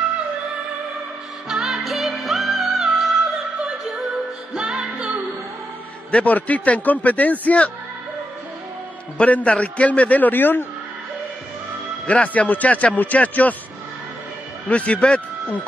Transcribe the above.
Deportista en competencia, Brenda Riquelme del Orión. Gracias, muchachas, muchachos. Luis y Beth, un